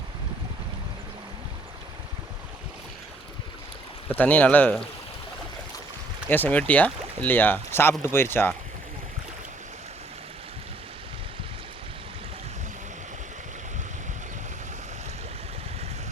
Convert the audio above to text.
இப்போ தண்ணி நல்லா ஏன் சாமி வெட்டியா இல்லையா? சாப்பிட்டு போயிடுச்சா?